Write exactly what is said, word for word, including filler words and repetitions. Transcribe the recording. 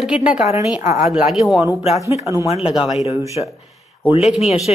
સર્કિટના કારણે આ આગ લાગી હોવાનું પ્રાથમિક અનુમાન લગાવાઈ રહ્યું છે. ઉલ્લેખનીય છે.